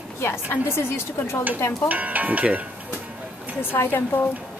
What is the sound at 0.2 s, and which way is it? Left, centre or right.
A woman's voice, left.